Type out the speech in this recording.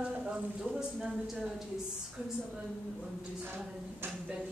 Doris in der Mitte, die ist Künstlerin und Designerin in Berlin.